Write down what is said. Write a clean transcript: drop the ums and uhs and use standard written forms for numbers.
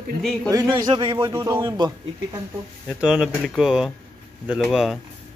Hindi, Ayun yung isa, bigyan mo kay Dudong yun ba? Ipitan to. Ito, nabili ko oh. Dalawa.